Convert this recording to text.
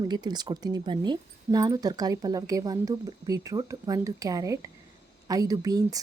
ನಿಮಗೆ ತಿಳಿಸ್ಕೊಡ್ತೀನಿ ಬನ್ನಿ. ನಾನು ತರಕಾರಿ ಪಲಾವ್ಗೆ ಒಂದು beetroot, ಒಂದು carrot, 5 beans.